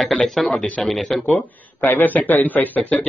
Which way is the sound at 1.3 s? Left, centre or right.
Left.